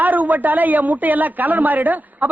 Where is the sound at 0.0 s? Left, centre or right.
Right.